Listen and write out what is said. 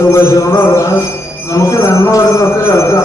ഉപദേശങ്ങളോ നമുക്ക് നന്മ വരുന്നതൊക്കെ കേൾക്കാം.